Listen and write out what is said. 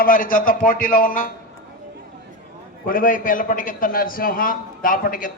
వారి జత పోటీలో ఉన్న కుడివైపు ఎల్లపటికిత్త నరసింహ, దాపటికిత్త.